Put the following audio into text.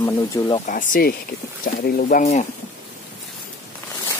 Menuju lokasi, kita cari lubangnya.